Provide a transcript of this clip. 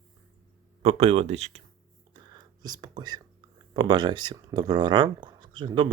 Попий водички. Заспокойся. Побажай всім доброго ранку. Скажи доброго.